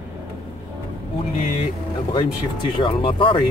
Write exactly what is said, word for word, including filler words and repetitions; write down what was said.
واللي بغى يمشي في اتجاه المطار.